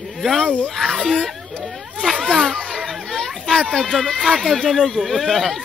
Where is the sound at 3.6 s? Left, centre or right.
Left.